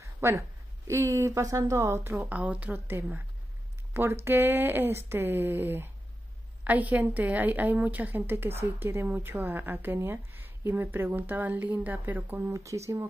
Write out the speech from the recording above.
Bueno, y pasando a otro tema. ¿Por qué hay mucha gente que sí quiere mucho a Kenia? Y me preguntaban, Linda, pero con muchísimo